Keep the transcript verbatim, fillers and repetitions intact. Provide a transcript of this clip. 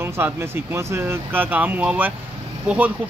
साथ में सीक्वेंस का काम हुआ हुआ है, बहुत खूब।